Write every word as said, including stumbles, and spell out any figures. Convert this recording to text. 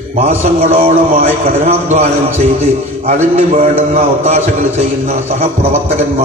മാസങ്ങളോളമായി കഠിനാധ്വാനം ചെയ്ത് അതിന് വേണ്ടുന്ന ഒത്താശകൾ ചെയ്യുന്ന സഹപ്രവർത്തകന്മാർ.